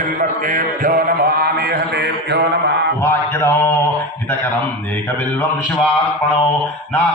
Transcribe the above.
భక్తేభ్యో నమః, నేహతేభ్యో నమః. భాగ్యదో హితకరం ఏకబిల్వం శివార్పణో. నా.